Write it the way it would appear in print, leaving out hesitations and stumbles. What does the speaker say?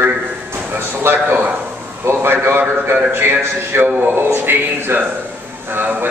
Select on. Both my daughters got a chance to show Holsteins when